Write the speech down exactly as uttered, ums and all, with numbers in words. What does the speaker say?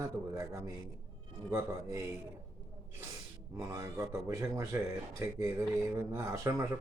তবু দেখ আমি গত এই মনে হয় গত বৈশাখ মাসে থেকে ধরি না আষাঢ় মাসের।